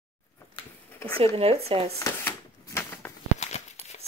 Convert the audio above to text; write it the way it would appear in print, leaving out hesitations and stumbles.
Let's see what the note says.